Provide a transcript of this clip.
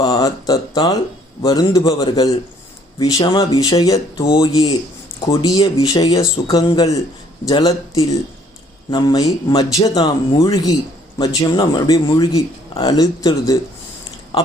பாத்தத்தால் வருந்துபவர்கள். விஷம விஷய தோயே கொடிய விஷய சுகங்கள் ஜலத்தில் நம்மை மஜ்யதாம் மூழ்கி, மஜ்யம்னா அப்படியே மூழ்கி அழுத்துறது.